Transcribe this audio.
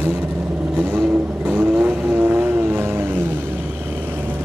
(no speech)